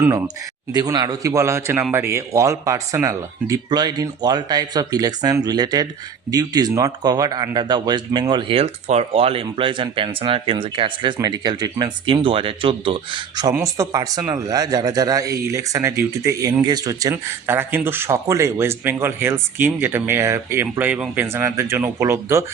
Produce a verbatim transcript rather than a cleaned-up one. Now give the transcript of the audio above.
জন্য। দেখুন আরও কি বলা হচ্ছে। Number A, all personnel deployed in all types of election related duties not covered under the West Bengal Health for All Employees and Pensioner Cashless Medical Treatment Scheme দু হাজার চোদ্দো। সমস্ত পার্সোনালরা যারা যারা এই ইলেকশনের ডিউটিতে এনগেজড হচ্ছেন, তারা কিন্তু সকলে West Bengal health scheme, যেটা এমপ্লয়ি এবং পেনশনারদের জন্য উপলব্ধ।